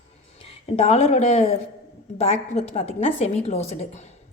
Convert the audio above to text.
டாலரோட back வந்து பார்த்திங்கன்னா semi closed.